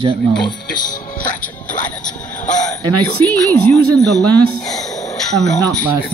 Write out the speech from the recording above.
Jet mode. This wretched planet. And I see he's using the last, I mean, not last.